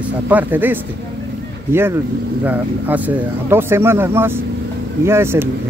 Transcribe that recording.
Aparte de este, ya hace 2 semanas más, ya es el